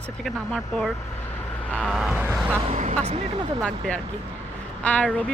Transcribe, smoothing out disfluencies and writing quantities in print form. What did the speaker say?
থেকে নামার পর 5 মিনিটের মতো লাগবে আর কি। আর রবি।